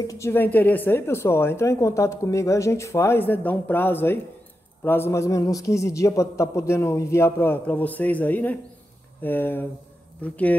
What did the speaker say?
Que tiver interesse aí, pessoal, entrar em contato comigo aí, a gente faz, né? Dá um prazo aí, prazo mais ou menos uns 15 dias para estar podendo enviar para vocês aí, né? Porque